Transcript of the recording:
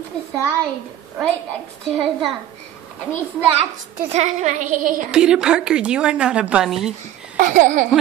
Beside, right next to his thumb. And he snatched it out of my hand. Peter Parker, you are not a bunny.